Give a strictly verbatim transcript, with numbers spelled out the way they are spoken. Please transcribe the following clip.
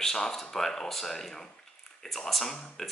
Soft, but also, you know, it's awesome. It's